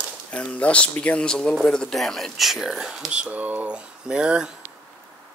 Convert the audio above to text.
And thus begins a little bit of the damage here. So, mirror.